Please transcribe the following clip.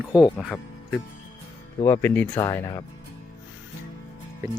โคกนะครับ หรือว่าเป็นดินทรายนะครับ เป็น